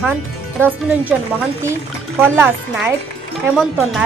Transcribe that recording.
Rashmiranjan Mohanty, Palash Nayak, Hemant Nayak.